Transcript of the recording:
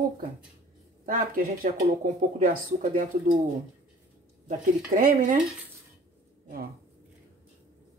Tá? Porque a gente já colocou um pouco de açúcar dentro daquele creme, né? Ó.